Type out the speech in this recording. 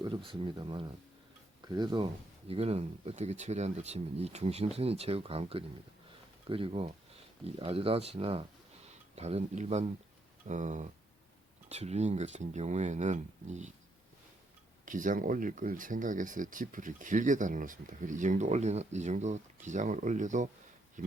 어렵습니다만 그래도 이거는 어떻게 처리한다 치면 이 중심선이 최고 관건입니다. 그리고 이 아디다스나 다른 일반 추리닝 같은 경우에는 이 기장 올릴 걸 생각해서 지퍼를 길게 달아놓습니다. 그리고 이 정도 기장을 올려도.